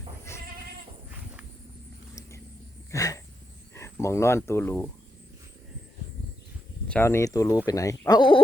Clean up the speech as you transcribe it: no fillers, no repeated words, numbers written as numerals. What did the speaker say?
หมองนอนตูลู เช้านี้ตูลูไปไหน เอ้า